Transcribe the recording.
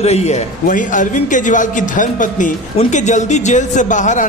रही है। वहीं अरविंद केजरीवाल की धर्मपत्नी उनके जल्दी जेल से बाहर।